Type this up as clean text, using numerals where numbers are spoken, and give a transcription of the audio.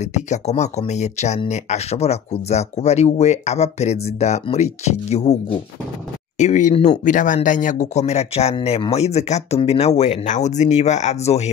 Politiki akomakomeye cane ashobora kuza kuba ari we aba perezida muri iki gihugu. Ibintu birabandanya gukomera cane. Moise Katumbi nawe ntawuzi niba azohe.